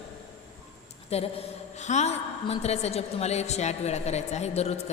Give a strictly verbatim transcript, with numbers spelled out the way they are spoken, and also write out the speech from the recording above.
तर हा मंत्राचा जप तुम्हाला एकशे आठ वेळा करायचा आहे, दररोज.